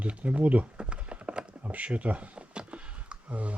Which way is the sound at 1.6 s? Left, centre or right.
Right.